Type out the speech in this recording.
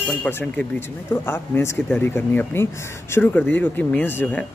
55% के बीच में, तो आप मेंस की तैयारी करनी अपनी शुरू कर दीजिए, क्योंकि मेंस जो है।